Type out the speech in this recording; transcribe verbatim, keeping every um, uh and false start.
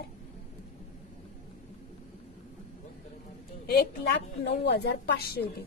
एक लाख नऊ हजार पाचशे रुपये.